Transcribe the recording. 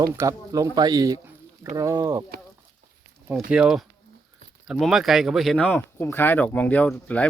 ลงกลับลงไปอีกรอบ ท่องเที่ยว อันบ่มาไกลก็บ่เห็นเฮาคุ้มค่ายดอกหมองเดียวหลาย